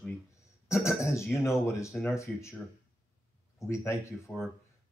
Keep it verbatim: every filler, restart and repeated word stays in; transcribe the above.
We, as you know what is in our future, we thank you for.